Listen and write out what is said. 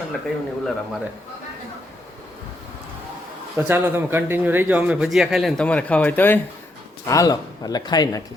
એટલે કયું નહીં ઉલારા મારે. તો ચાલો, તમે કન્ટિન્યુ રહી જાઓ, અમે ભજીયા ખાઈ લઈને તમારે ખાવા હોય તો હાલો, એટલે ખાઈ નાખી.